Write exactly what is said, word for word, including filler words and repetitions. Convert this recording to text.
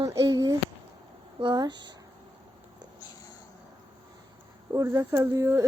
Evi var. Burada kalıyor.